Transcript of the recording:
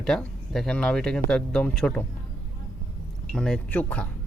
এটা দেখেন নাভিটা কিন্তু একদম ছোট, মানে চোখা।